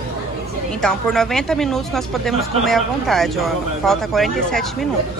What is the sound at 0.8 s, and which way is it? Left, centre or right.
Speech, centre.